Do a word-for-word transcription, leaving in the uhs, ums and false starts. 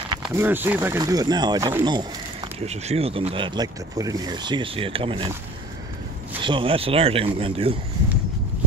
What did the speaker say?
I'm gonna see if I can do it now. I don't know. There's a few of them that I'd like to put in here. See you, see you coming in. So that's another thing I'm gonna do.